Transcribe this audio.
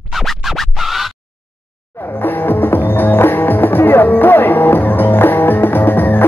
Бой!